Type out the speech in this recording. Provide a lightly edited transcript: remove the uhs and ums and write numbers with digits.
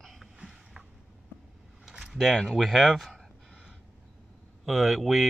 Then we have we